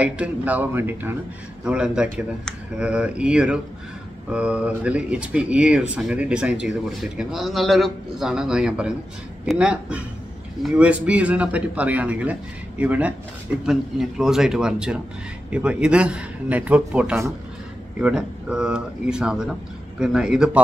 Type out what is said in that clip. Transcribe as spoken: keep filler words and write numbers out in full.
Light ഉണ്ടാവാൻ വേണ്ടിയിട്ടാണ് നമ്മൾ എന്താക്കിയത്, ഈ ഒരു ഇതിൽ എച്ച് പി ഈ ഒരു സംഗതി ഡിസൈൻ ചെയ്ത് കൊടുത്തിരിക്കുന്നത്. അത് നല്ലൊരു ഇതാണ് എന്നാണ് ഞാൻ പറയുന്നത്. പിന്നെ യു എസ് ബിസിനെ പറ്റി പറയുകയാണെങ്കിൽ ഇവിടെ ഇപ്പം ഞാൻ ക്ലോസ് ആയിട്ട് കാണിച്ചു തരാം. ഇപ്പം ഇത് നെറ്റ്വർക്ക് പോർട്ടാണ് ഇവിടെ ഈ സാധനം. പിന്നെ ഇത്.